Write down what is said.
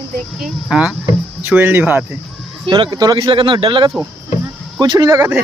देख के। हाँ, छुए नहीं भात है। तोला किसे लगत ना, डर लगत हो? कुछ नहीं लगत है।